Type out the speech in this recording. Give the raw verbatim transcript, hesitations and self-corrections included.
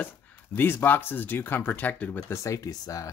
These boxes do come protected with the safety uh,